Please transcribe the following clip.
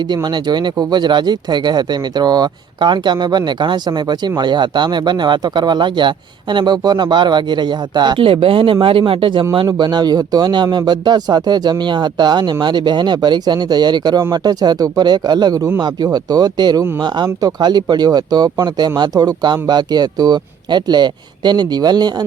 દીદી મને જોઈને ખૂબ જ રાજી થઈ ગઈ હતી મિત્રો, કારણ કે અમે બંને ઘણા સમય પછી મળ્યા હતા. અમે બંને વાતો કરવા લાગ્યા અને બપોરના 12 વાગી રહ્યા હતા, એટલે બહેને મારી માટે જમવાનું બનાવ્યું હતું અને અમે બધા સાથે જમ્યા હતા. અને મારી બહેને પરીક્ષાની તૈયારી કરવા માટે છત ઉપર એક અલગ રૂમ આપ્યો હતો. તે રૂમમાં આમ તો ખાલી પડ્યો હતો, પણ તેમાં થોડુંક કામ બાકી હતું, એટલે તેની દિવાલની